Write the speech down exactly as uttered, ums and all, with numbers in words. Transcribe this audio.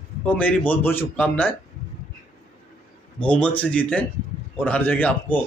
तो मेरी बहुत बहुत शुभकामनाएं, बहुमत से जीतें और हर जगह आपको।